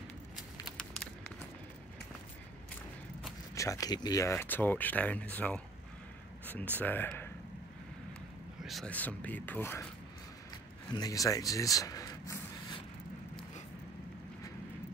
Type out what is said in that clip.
Try to keep the torch down as well, since obviously some people in these houses.